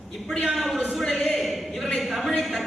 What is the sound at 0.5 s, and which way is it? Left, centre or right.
Speech, centre.